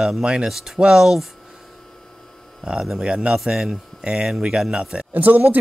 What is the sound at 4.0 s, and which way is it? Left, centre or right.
Speech, centre.